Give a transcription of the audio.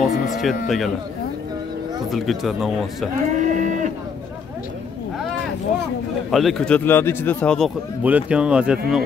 Novvosimiz ketdi akalar. Qizil ko'chat novvoscha. Hali ko'chatlarning ichida savdo bo'layotgan vaziyatini.